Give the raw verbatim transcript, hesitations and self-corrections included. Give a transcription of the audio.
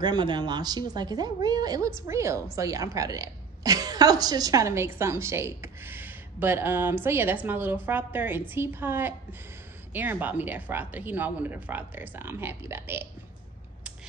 Grandmother-in-law, she was like, is that real? It looks real. So yeah, I'm proud of that. I was just trying to make something shake. But um, so yeah, that's my little frother and teapot. Aaron bought me that frother. He knew I wanted a frother, so I'm happy about that.